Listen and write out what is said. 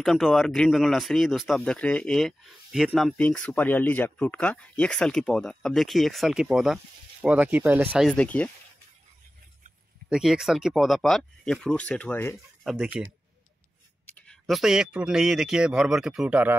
Welcome to our Green Bengal nursery. दोस्तों आप देख रहे हैं ये Vietnam pink super early jackfruit का एक साल की पौधा। अब देखिए एक साल की पौधा की पहले साइज़ देखिए। देखिए एक साल की पौधा पर ये फ्रूट सेट हुआ है। अब देखिए दोस्तों एक फ्रूट नहीं है, देखिए भर भर के फ्रूट आ रहा।